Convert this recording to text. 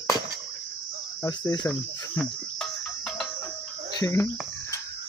Up station. Thing.